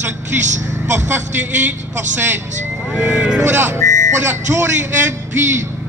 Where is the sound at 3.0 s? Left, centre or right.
Centre.